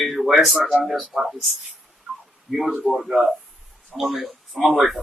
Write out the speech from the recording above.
YSR Congress party నియోజకవర్గ సమన్వయ.